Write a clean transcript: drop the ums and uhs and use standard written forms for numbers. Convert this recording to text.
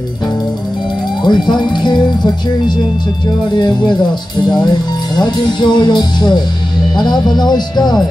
We thank you for choosing to journey with us today, and hope you enjoy your trip and have a nice day.